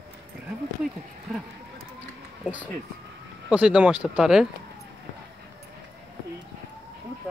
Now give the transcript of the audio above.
Bravo, băi, tati, bravo. O să-i dăm așteptare.